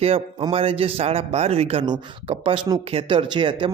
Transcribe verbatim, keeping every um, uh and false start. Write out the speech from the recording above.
કે અમારે જે સાડા બાર વીઘાનું કપાસનું ખેતર છે તેમાં.